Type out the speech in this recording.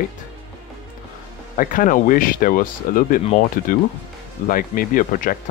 I kind of wish there was a little bit more to do, like maybe a projectile.